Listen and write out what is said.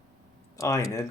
Aynı.